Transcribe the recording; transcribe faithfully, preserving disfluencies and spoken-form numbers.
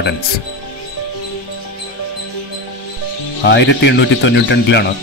Gardens. ആയിരത്തി എണ്ണൂറ്റി തൊണ്ണൂറ്റി രണ്ടിലാണ്.